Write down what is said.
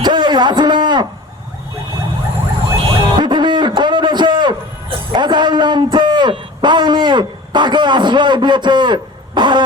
সেই হাসিনা পৃথিবীর কোন দেশে অ্যাসাইলাম চেয়ে পায়নি, তাকে আশ্রয় দিয়েছে ভারত।